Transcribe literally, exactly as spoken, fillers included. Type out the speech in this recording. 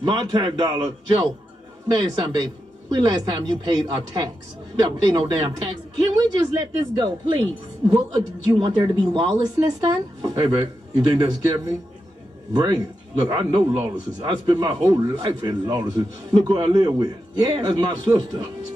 My tax dollar. Joe, man, son, baby. When last time you paid a tax? You never pay no damn tax. Can we just let this go, please? Well, uh, do you want there to be lawlessness then? Hey, babe, you think that scared me? Bring it. Look, I know lawlessness. I spent my whole life in lawlessness. Look who I live with. Yeah. That's my sister.